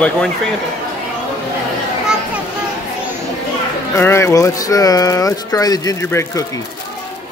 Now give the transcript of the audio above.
Like orange Fanta. All right, well let's try the gingerbread cookie.